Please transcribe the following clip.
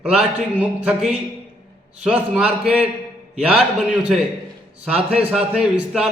Plastic મુક્ત થકી સ્વચ્છ માર્કેટ યાર્ડ બન્યું છે. સાથે સાથે વિસ્તાર.